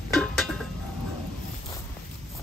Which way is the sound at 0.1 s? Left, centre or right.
Centre.